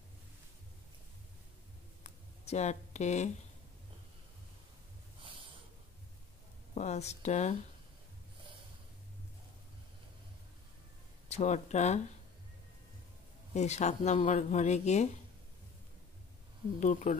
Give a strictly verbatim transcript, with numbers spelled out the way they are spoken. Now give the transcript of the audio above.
চারটে, পাঁচটা, ছটা, এই সাত নম্বর ঘরে গিয়ে দুটো।